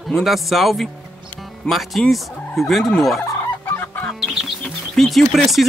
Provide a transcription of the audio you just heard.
Manda salve, Martins, Rio Grande do Norte. Pintinho precisa